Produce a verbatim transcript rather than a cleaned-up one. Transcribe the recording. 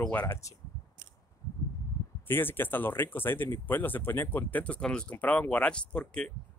Guarache. Fíjense que hasta los ricos ahí de mi pueblo se ponían contentos cuando les compraban guaraches porque